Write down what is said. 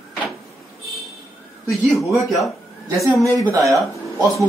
तो ये होगा क्या, जैसे हमने अभी बताया।